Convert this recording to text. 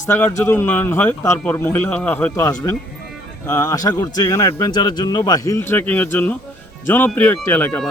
রাস্তাঘাট যদি উন্নয়ন হয় তারপর মহিলারা হয়তো আসবেন। আশা করছি এখানে অ্যাডভেঞ্চারের জন্য বা হিল ট্রেকিংয়ের জন্য জনপ্রিয় একটি এলাকা।